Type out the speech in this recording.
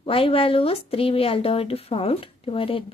Y value is 3 we already found, divided by.